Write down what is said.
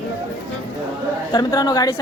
तर मित्रांनो, गाडी.